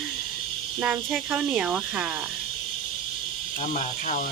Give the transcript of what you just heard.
น้ำแช่ข้าวเหนียวอะค่ะ ตามหมาข้าว.